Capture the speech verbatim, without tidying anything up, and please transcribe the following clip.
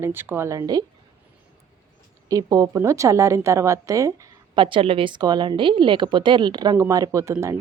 జాడించుకోవాలండి. ఈ పోపును చల్లారిన తర్వాతే పచ్చళ్ళు వేసుకోవాలండి, లేకపోతే రంగు మారిపోతుందండి.